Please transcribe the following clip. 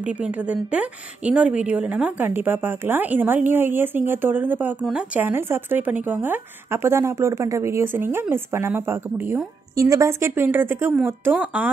எப்படி பின்னுறதுன்ட்டு இன்னொரு வீடியோவில் நம்ம கண்டிப்பாக பார்க்கலாம். இந்த மாதிரி நியூ ஐடியாஸ் நீங்கள் தொடர்ந்து பார்க்கணுன்னா சேனல் சப்ஸ்கிரைப் பண்ணிக்கோங்க. அப்போ தான் நான் அப்லோட் பண்ணுற வீடியோஸை நீங்கள் மிஸ் பண்ணாமல் பார்க்க முடியும். இந்த பேஸ்கெட் பின்னுறதுக்கு மொத்தம்